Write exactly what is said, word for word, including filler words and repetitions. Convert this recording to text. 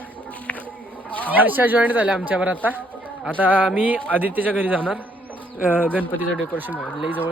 Harsha joint झाल्या आमच्यावर आता. आता मी आदित्यच्या घरी जाणार. अं, गणपतीचं डेकोरेशन लई जवळ.